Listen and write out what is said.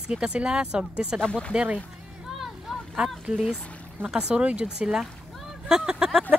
Ka sila so sad abot dere. At least nakasuroy jud sila.